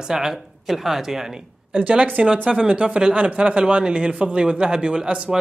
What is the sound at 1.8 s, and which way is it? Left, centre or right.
Speech, right.